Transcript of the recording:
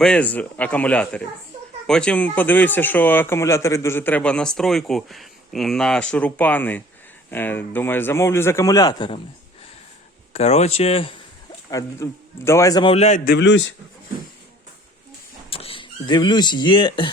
Без акумуляторів. Потім подивився, що акумулятори дуже треба на стройку, на шурупани. Думаю, замовлю з акумуляторами. Коротше, давай замовлять, дивлюсь. Дивлюсь, є.